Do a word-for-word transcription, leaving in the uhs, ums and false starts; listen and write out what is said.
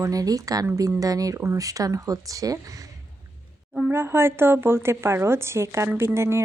বোনেরই কান বিন্দানির অনুষ্ঠান হচ্ছে। তোমরা হয়তো বলতে পারো যে কান বিন্দানির।